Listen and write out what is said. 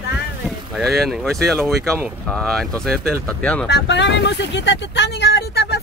Allá vienen. Hoy sí ya los ubicamos. Ah, entonces este es el Tatiana. Pues. Póngame musiquita titánica ahorita, por